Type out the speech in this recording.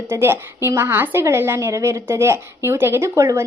ನಿಮ್ಮ ಆಸೆಗಳೆಲ್ಲ ನೆರವೇರುತ್ತದೆ. ನೀವು ತೆಗೆದುಕೊಳ್ಳುವ.